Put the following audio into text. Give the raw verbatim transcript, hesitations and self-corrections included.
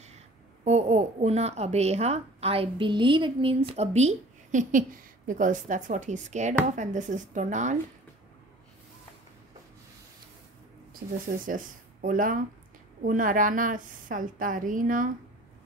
Oh, oh, una abeja. I believe it means a bee because that's what he's scared of. And this is Donald. So this is just Hola. Una rana saltarina.